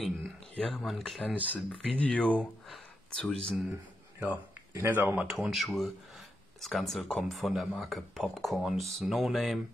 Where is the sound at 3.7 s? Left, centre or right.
Right.